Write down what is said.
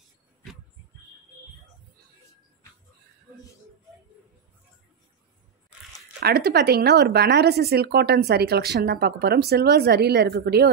அடுத்து பார்த்தீங்கன்னா ஒரு Banarasi silk cotton saree collection தான் பார்க்க போகிறோம். சில்வர் சரியில் இருக்கக்கூடிய.